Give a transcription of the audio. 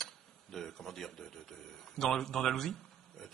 Comment dire, D'Andalousie?